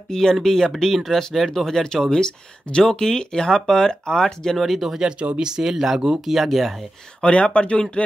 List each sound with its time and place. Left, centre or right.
0.1 s speech: centre
4.6 s speech: centre
5.4 s speech: centre
5.9 s speech: right
6.2 s speech: centre
7.2 s speech: left